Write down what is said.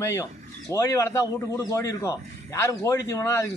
மேயும். கோழி வளர்த்தா வீட்டுக்கு வீடு கோழி இருக்கும். யாரும் கோழி தீவனம் அதுக்கு.